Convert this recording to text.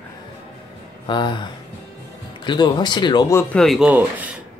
아, 그래도 확실히 Love Affair 이거.